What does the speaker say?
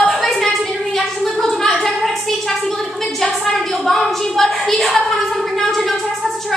Raise magnitude intervening actions, liberal democratic state checks the ability to commit genocide under the Obama regime, but the economy is on the brink now, no tax cuts.